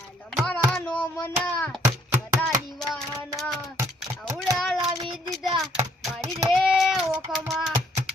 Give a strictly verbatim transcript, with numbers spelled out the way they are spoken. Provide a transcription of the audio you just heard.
તમારા નોમના હતા દીવાના, આવડા લાવી દીધા મારી રે ઓખમાં.